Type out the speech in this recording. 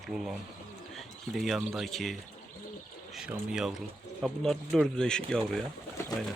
Olan yine yanındaki Şamı yavru. Ha bunlar dördü de yavru ya. Aynen.